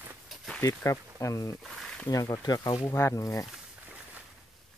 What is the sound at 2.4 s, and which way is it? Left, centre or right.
Speech, left.